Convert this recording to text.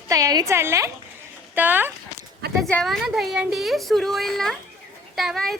तयारी चालली. तर आता जेव्हा ना दहीहंडी सुरू होईल ना, तेव्हा.